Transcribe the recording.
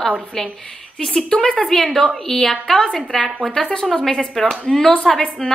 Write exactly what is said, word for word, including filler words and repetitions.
A Oriflame. Y si tú me estás viendo y acabas de entrar o entraste hace unos meses pero no sabes nada.